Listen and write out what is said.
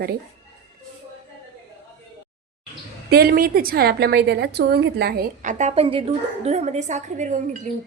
तेल मी इथे छान आपल्या मैद्याला चोळून घेतलं आहे. आता आपण जे दुधामध्ये साखर विरघळून घेतली होती.